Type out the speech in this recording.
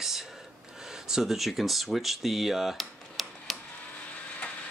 So that you can switch the